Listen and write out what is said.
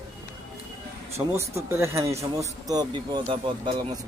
সমস্ত পেরেশানি, সমস্ত বিপদ আপদ বালা মুসিবত।